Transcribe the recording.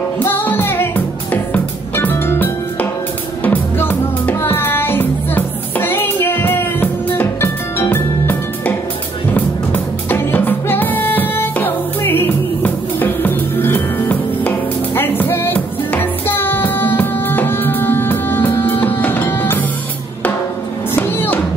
Morning, gonna rise up singing, and you'll spread your wings and take to the sky. Till